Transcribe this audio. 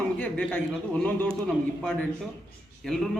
ನಮಗೆ ಬೇಕಾಗಿರೋದು ಒಂದೊಂದು ಓಟು ನಮ್ಗೆ ಇಂಪಾರ್ಟೆಂಟು. ಎಲ್ಲರೂ.